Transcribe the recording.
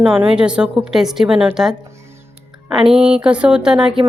Non veg असो, खूप tasty बनवतात. आणि कसं होतं ना की